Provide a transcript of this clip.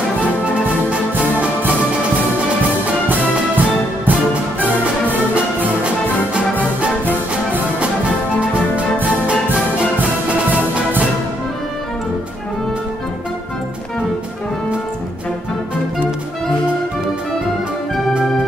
(no speech)